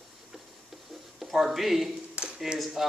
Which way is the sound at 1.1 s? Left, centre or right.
Centre.